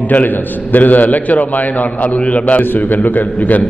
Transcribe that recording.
Intelligence. There is a lecture of mine on Al-Ulil Albab, so you can look at, you can